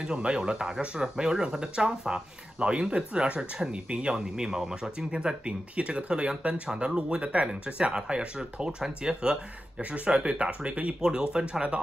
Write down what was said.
就没有了，打着是没有任何的章法。老鹰队自然是趁你兵要你命嘛。我们说今天在顶替这个特雷杨登场的路威的带领之下啊，他也是头传结合，也是率队打出了一个一波流分差来到。